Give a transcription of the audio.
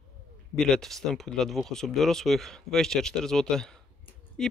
Bilet wstępu dla dwóch osób dorosłych 24 zł i